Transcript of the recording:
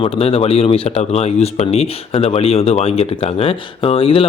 மட்டும்தான் இந்த வலியுரிமை சட்டத்தெல்லாம் யூஸ் பண்ணி அந்த வழியை வந்து வாங்கிட்டு இருக்காங்க. இதில்.